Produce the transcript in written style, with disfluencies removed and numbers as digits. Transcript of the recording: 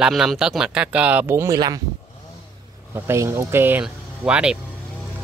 5 tấc mặt cắt 45. Mặt tiền ok, quá đẹp.